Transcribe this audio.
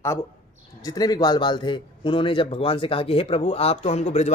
अब जितने भी ग्वाल बाल थे उन्होंने जब भगवान से कहा कि हे प्रभु, आप तो हमको ब्रज।